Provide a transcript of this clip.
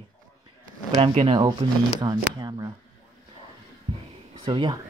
But I'm gonna open these on camera. So yeah.